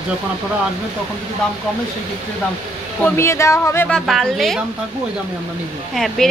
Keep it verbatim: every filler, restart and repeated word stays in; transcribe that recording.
যখন আপনারা আসবেন তখন যদি দাম কমে সেই ক্ষেত্রে দাম কমিয়ে দেওয়া হবে, বা বাড়লে দাম থাকবে ওই দামে আমরা নিব। হ্যাঁ।